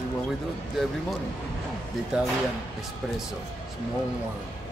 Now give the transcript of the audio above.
What we do every morning, the Italian espresso, small one.